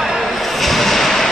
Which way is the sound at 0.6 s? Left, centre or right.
Centre.